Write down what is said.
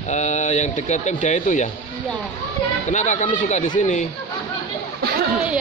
Yang dekat Pemda itu ya? Iya. Kenapa kamu suka di sini?